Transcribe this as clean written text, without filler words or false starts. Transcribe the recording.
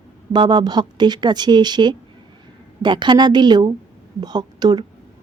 বাবা ভক্তের কাছে এসে দেখা না দিলেও ভক্তর।